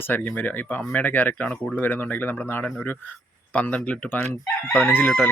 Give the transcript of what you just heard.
ആയിരിക്കും വരിക. ഇപ്പോൾ അമ്മയുടെ ക്യാരക്ടറാണ് കൂടുതൽ വരുന്നുണ്ടെങ്കിൽ നമ്മുടെ നാടൻ ഒരു 12 litre 15 litre.